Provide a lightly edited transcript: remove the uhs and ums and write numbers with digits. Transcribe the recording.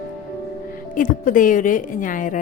ഇതിപ്പോൾ ഇതേ ഒരു.